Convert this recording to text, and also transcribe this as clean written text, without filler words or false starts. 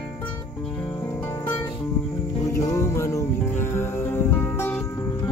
Uyu mwana.